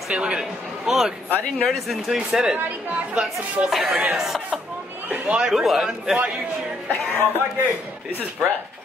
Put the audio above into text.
See, look at it. Look. I didn't notice it until you said it. Well, that's a positive, I guess. Bye, everyone. Good one. Bye, YouTube. Oh, bye, Keith. This is Brad.